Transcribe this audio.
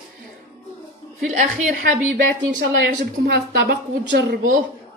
في الأخير حبيباتي ان شاء الله يعجبكم هذا الطبق وتجربوه.